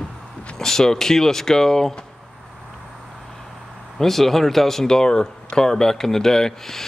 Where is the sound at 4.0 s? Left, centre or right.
Centre.